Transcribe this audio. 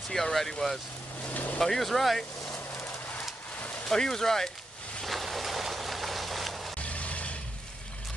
See how right he was. Oh, he was right. Oh, he was right.